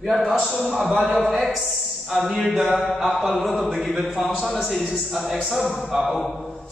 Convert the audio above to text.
We have to assume a value of x near the actual root of the given function. Let's say this is at x sub O.